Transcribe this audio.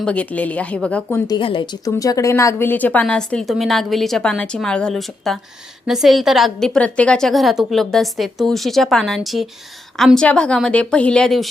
बघितलेली आहे बघा कोणती घालायची. तुमच्याकडे नागवेलीचे पानं असतील, तुम्ही नागवेलीच्या पानाची माळ घालू शकता. नसेल तर अगदी प्रत्येकाच्या घरात उपलब्ध असते तुळशीच्या पानांची. आमच्या भागामध्ये पहिल्या दिवशी.